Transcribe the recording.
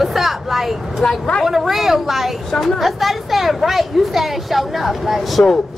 What's up? Like right. On the real, like instead of saying right, you saying show enough. Like so.